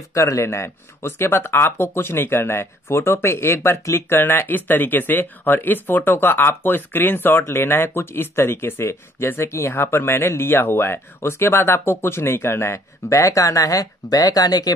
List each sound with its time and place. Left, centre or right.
0.1 s speech: left